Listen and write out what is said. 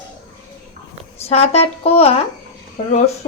7-8 কোয়া রসুন।